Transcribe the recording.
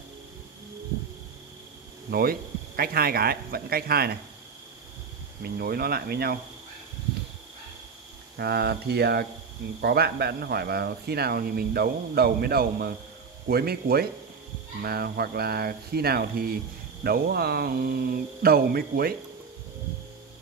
Nối cách hai cái, vẫn cách hai này, mình nối nó lại với nhau. Có bạn hỏi vào khi nào thì mình đấu đầu mới đầu mà cuối mới cuối, mà hoặc là khi nào thì đấu đầu mới cuối.